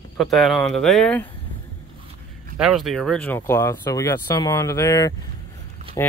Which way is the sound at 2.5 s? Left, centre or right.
Centre.